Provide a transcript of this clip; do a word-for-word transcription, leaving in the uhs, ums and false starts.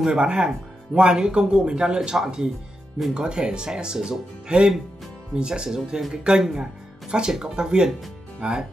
Người bán hàng, ngoài những cái công cụ mình đang lựa chọn thì mình có thể sẽ sử dụng thêm, mình sẽ sử dụng thêm cái kênh phát triển cộng tác viên. Đấy.